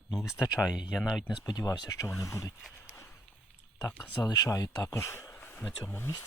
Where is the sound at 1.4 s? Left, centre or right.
Left.